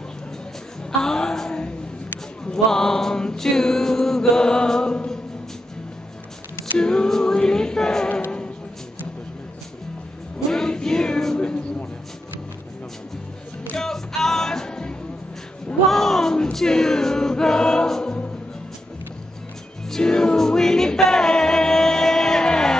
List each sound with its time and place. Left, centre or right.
1.0 s a sound: centre
2.5 s mantra: centre
6.8 s a capella: centre
10.5 s music: centre
11.3 s a sound: left
13.7 s music: centre
15.9 s a sound: centre
16.5 s choir: centre
20.0 s music: centre